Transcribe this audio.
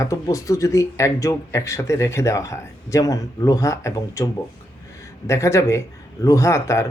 ধাতব বস্তু যদি একযোগ একসাথে রেখে দেওয়া হয়, যেমন লোহা এবং চুম্বক, দেখা যাবে লোহা তার